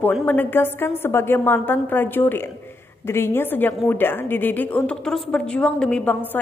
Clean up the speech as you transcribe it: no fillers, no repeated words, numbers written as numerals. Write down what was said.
Pun menegaskan sebagai mantan prajurit, dirinya sejak muda dididik untuk terus berjuang demi bangsa.